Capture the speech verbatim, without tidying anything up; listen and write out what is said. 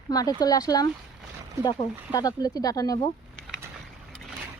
মাঠে চলে আসলাম, দেখো ডাটা তুলেছি, ডাটা নেব।